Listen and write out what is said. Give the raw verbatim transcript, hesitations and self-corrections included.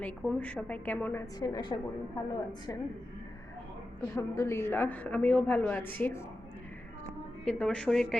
আলাইকুম, সবাই কেমন আছেন? আশা করি ভালো আছেন। আলহামদুলিল্লাহ, আমিও ভালো আছি, কিন্তু আমার শরীরটা।